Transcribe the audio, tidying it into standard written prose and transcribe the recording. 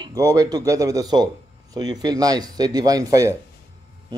Go away together with the soul. So you feel nice. Say divine fire.